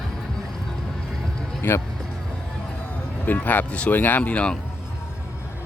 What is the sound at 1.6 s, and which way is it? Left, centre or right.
Music, left.